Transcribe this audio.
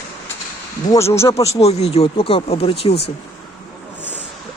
Боже, уже пошло видео, только обратился.